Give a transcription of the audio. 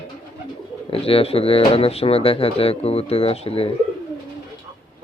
যে আসলে অনেক সময় দেখা যায় কবুতর আসলে।